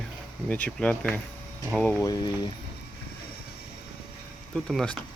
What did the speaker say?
Не чіпляти головою її. Тут у нас.